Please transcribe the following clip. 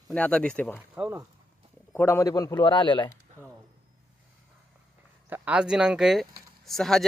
आणि आता दिसते बघा. हो ना. खोडामध्ये पण फुलवारा आलेला आहे. हो. तर आज दिनांक आहे 6.